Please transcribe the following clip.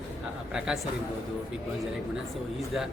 Prakash sir ಇರ್ಬೋದು, big boss direct ಮಾಡ. So is the.